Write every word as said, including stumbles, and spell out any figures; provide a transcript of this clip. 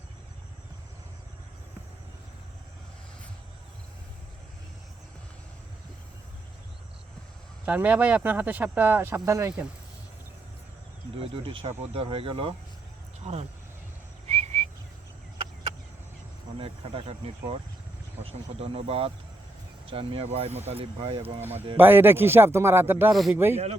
চান মিয়া ভাই, আপনার হাতে সাপটা সাবধান রাখেন। দুই দুটি সাপ উদ্ধার হয়ে গেল। ছড়ান। অনেক খাটাখাটনির পর। অসংখ্য ধন্যবাদ চানমিয়া ভাই, মোতালিব ভাই এবং আমাদের ভাই, এটা কি সাপ তোমার হাতেরটা রফিক ভাই?